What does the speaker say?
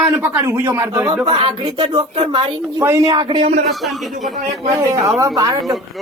આને પકડ્યું હુયો માર દો. હવે આગળી તો ડોક્ટર મારી ગયું. પૈને આકડી હમણાં રસ્તામાં કીધું કે એક વાર. હવે મારે.